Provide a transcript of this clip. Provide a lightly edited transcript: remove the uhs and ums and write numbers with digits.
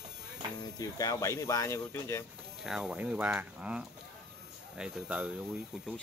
Chiều cao 73 nha cô chú anh chị em. Cao 73 đó. Đây từ từ quý cô chú.